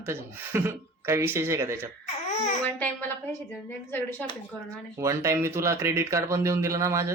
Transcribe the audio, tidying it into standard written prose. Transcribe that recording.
काय विशेष आहे का त्याच्यात? वन टाइम मला पैसे देऊन द्या, मी सगळे शॉपिंग करून आणेन. वन टाइम मी तुला क्रेडिट कार्ड पण देऊन दिलं ना माझं.